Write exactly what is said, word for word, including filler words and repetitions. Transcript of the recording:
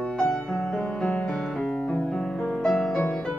(no speech)